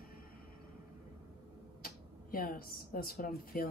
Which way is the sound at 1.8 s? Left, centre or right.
Left.